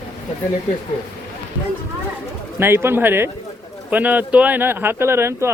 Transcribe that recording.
सध्या लेटेस्ट आहे. नाही, पण भारी आहे, पण तो आहे ना, हा कलर आहे ना तो.